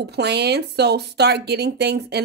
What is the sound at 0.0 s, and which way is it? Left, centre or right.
Speech, right.